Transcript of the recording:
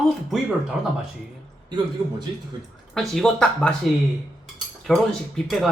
탕수육 부위별로 다르다 맛이. 이건 뭐지? 그 그렇지, 이거 딱 맛이 결혼식 뷔페.